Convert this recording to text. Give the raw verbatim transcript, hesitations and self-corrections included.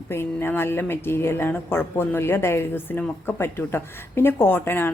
പിന്നെ നല്ല മെറ്റീരിയലാണ്, കുഴപ്പമൊന്നുമില്ല. ഡെയിലി യൂസിനും ഒക്കെ പറ്റും കേട്ടോ. പിന്നെ കോട്ടൺ ആണ്.